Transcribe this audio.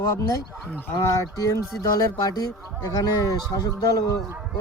অভাব নেই। আমার টিএমসি দলের পার্টি এখানে শাসক দল।